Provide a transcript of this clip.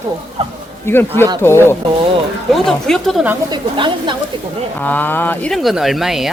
이건 부엽토. 이것도 부엽토도 난 것도 있고 땅에서 난 것도 있고 그래. 아, 이런 건 얼마예요?